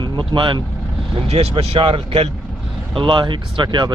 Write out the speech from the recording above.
مطمئن. من جيش بشار الكلب. الله يكسرك يا.